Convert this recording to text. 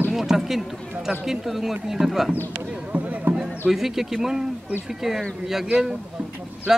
Dungu trafkintu, trafkintu dungu pingey ta tüfa. Kuyfike kimün, kuyfike yagel.